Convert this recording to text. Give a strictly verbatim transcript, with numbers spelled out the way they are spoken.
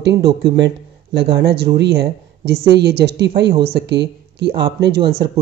Document लगाना ज़रूरी है, जिससे ये जस्टिफाई हो सके कि आपने जो आंसर।